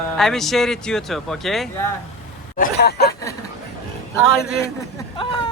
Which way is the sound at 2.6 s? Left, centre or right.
Left.